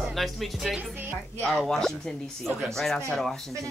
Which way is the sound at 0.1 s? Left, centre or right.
Centre.